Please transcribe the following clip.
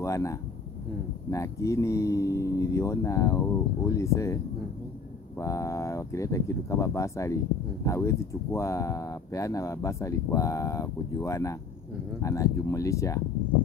Kujuana. Lakini niliona Olise kwa wakileta kitu kama bursary, hawezi chukua peana bursary kwa kujuana, anajumulisha.